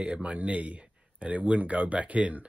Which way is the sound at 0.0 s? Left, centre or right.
Right.